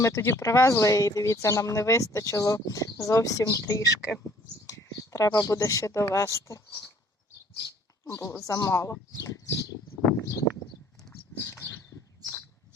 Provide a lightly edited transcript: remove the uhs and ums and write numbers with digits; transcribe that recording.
Ми тоді привезли і дивіться, нам не вистачило зовсім трішки. Треба буде ще довести, бо замало.